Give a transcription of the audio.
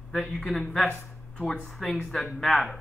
That you can invest towards things that matter.